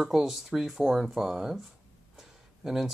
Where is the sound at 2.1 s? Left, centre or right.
Centre.